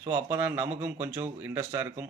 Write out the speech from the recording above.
So அப்போ தான் நமக்கும் கொஞ்சம் இன்ட்ரெஸ்ட்டாக இருக்கும்.